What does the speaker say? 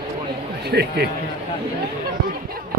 Sì.